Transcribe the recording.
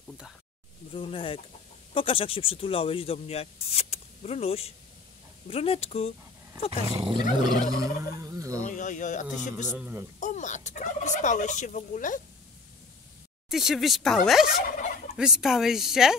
Uda. Brunek, pokaż, jak się przytulałeś do mnie. Brunuś, Bruneczku, pokaż. Oj, oj, oj, a ty się wyspałeś. O matko, wyspałeś się w ogóle? Ty się wyspałeś? Wyspałeś się?